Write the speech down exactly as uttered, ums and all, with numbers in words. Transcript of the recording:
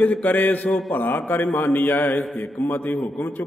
کرے سو بھلا کر مانیے، حکمت حکم۔